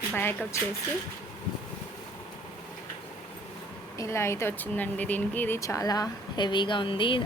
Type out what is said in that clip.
Back వచ్చేసి ఇలా అయితే వచ్చిందండి. దీనికి ఇది చాలా హెవీగా ఉంది.